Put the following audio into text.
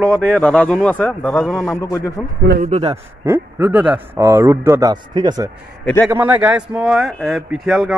লগত এই দাদাজনো আছে, দাদাজনৰ নামটো কৈ দিয়কচোন। ৰুদ্ৰ দাস। ৰুদ্ৰ দাস। অঁ, ৰুদ্ৰ দাস, ঠিক আছে। এতিয়া মানে গাইজ, মই পিঠিয়াল গাঁও।